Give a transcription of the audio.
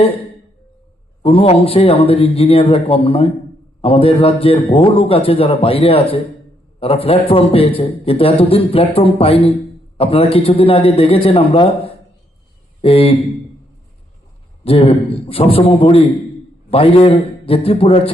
কোনো অংশেই আমাদের ইঞ্জিনিয়াররা কম নয়। আমাদের রাজ্যের বহু লোক আছে যারা বাইরে আছে, তারা প্ল্যাটফর্ম পেয়েছে, কিন্তু এতদিন প্ল্যাটফর্ম পায়নি। আপনারা কিছুদিন আগে দেখেছেন, আমরা এই যে সবসময় বলি, বাইরের যে ত্রিপুরার